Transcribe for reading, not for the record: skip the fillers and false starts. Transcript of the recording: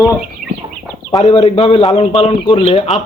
পারিবারিকভাবে লালন পালন করলে।